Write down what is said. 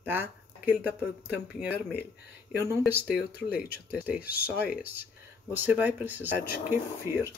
Tá? Aquele da tampinha vermelha. Eu não testei outro leite, eu testei só esse. Você vai precisar de kefir.